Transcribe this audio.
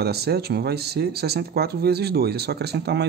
A sétima vai ser 64 vezes 2. É só acrescentar mais